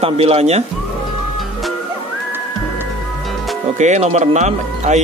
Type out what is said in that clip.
Tampilannya. Oke, nomor 6.